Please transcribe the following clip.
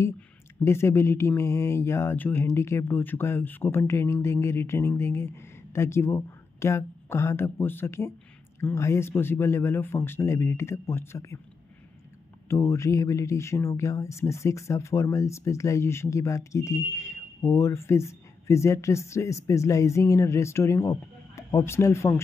Disability में है या जो हैंडीकैप्ड हो चुका है उसको अपन ट्रेनिंग देंगे, रिट्रेनिंग देंगे, ताकि वो क्या कहाँ तक पहुँच सके, highest possible level of functional ability तक पहुँच सके। तो रिहेबिलिटेशन हो गया। इसमें 6 सब फॉर्मल स्पेशलाइजेशन की बात की थी और physiatrist specializing in restoring optional function।